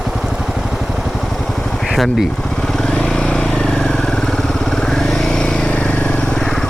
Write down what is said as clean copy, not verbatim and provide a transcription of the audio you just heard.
Shandy.